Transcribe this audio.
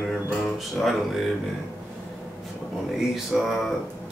Bro. Shit, I done lived in on the east side,